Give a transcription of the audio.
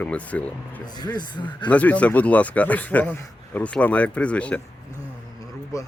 Силами. Звісно. Назвіться, будь ласка. Руслан. Руслан, а як прізвище? Руба.